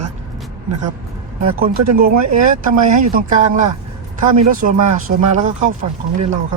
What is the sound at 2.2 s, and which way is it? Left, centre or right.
Speech, right.